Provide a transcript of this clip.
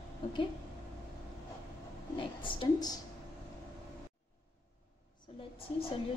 Okay, next, so let's see solution.